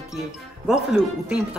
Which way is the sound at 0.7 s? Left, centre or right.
Centre.